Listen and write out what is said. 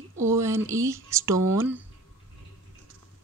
O N E stone.